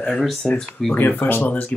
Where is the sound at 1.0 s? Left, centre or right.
Left.